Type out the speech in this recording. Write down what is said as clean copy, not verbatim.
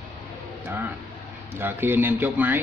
Đó. Rồi khi anh em chốt máy.